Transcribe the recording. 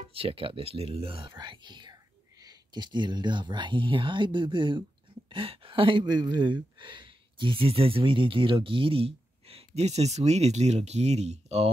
Check out this little love right here. This little love right here. Hi, boo-boo. Hi, boo-boo. This is the sweetest little kitty. This is the sweetest little kitty. Oh.